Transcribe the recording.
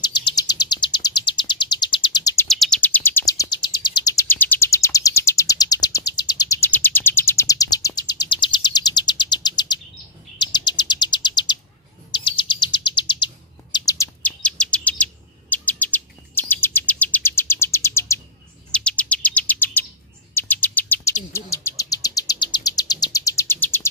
(no speech)